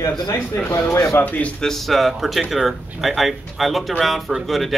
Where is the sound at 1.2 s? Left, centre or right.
Left.